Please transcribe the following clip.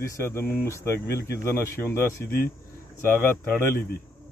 صاحب د موږ مستقبل کې ځنه شیان داسې دي چې هغه تړلي دي.